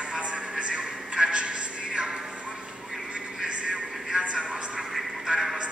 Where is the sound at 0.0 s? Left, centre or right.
Right.